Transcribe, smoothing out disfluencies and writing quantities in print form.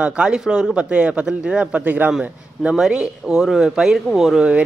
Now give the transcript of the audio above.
காலிஃப்ளவருக்கு 10 litre 10 gram. இந்த மாதிரி ஒரு பயிருக்கு ஒரு.